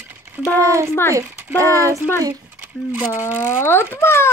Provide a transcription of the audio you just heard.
Batman, Batman, Batman.